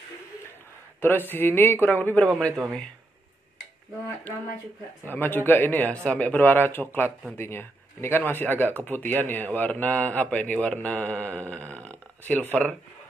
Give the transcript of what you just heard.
Terus di sini kurang lebih berapa menit, Mami? Lama juga. Lama juga ini ya, sampai berwarna coklat nantinya. Ini kan masih agak keputihan ya, warna apa ini? Warna silver.